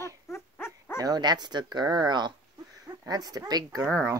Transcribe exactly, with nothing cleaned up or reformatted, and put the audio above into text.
No, that's the girl. That's the big girl.